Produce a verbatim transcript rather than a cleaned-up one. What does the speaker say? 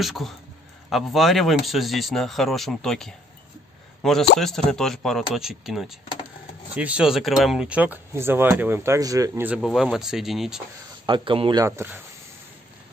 Крышку. Обвариваем все здесь на хорошем токе. Можно с той стороны тоже пару точек кинуть. И все, закрываем лючок и завариваем. Также не забываем отсоединить аккумулятор.